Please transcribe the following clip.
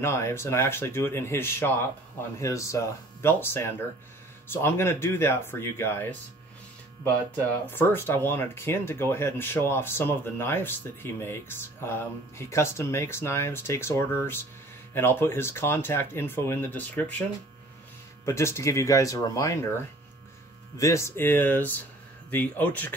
Knives, and I actually do it in his shop on his belt sander. So I'm going to do that for you guys. But first I wanted Ken to go ahead and show off some of the knives that he makes. He custom makes knives, takes orders, and I'll put his contact info in the description. But just to give you guys a reminder, this is the